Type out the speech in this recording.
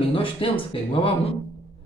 Nós temos que é igual a 1.